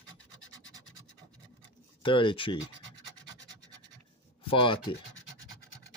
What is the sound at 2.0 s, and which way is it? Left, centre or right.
Speech, centre.